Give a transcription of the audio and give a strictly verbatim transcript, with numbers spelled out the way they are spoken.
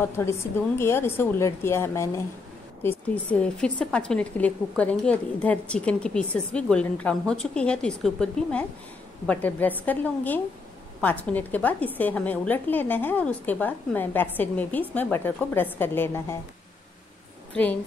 और थोड़ी सी दूंगी और इसे उलट दिया है मैंने। तो इसे फिर से पाँच मिनट के लिए कुक करेंगे। और इधर चिकन के पीसेस भी गोल्डन ब्राउन हो चुकी है, तो इसके ऊपर भी मैं बटर ब्रश कर लूँगी। पाँच मिनट के बाद इसे हमें उलट लेना है और उसके बाद मैं बैक साइड में भी इसमें बटर को ब्रश कर लेना है। फ्रेंड्स।